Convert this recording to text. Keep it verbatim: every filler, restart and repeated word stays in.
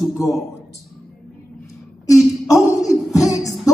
To God. It only takes.